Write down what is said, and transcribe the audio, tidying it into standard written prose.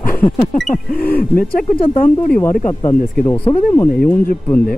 めちゃくちゃ段取り悪かったんですけど、それでもね、40分で。